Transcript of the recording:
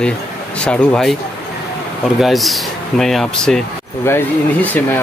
साढ़ू भाई। और गाइज मैं आपसे तो गाइज इन्हीं से मैं।